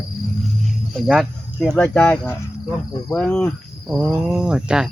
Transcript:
ประหยัดเสียบรายจ่ายก็ลองปลูกเบิ่ง โอ้จ้า